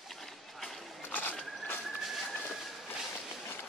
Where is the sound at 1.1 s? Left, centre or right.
Left.